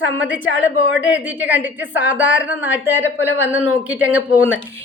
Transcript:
സംബന്ധിച്ച ആള് ബോർഡ് എഴുതിയിട്ട് കണ്ടിട്ട് സാധാരണ നാട്ടുകാരെ പോലെ വന്ന് നോക്കിയിട്ട് അങ്ങ് പോകുന്നു.